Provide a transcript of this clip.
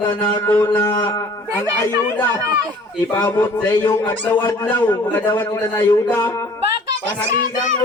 Nako na ang ayuda ipaabot sa iyo adlaw-adlaw, makadawat kita na ayuda. Pasaligan.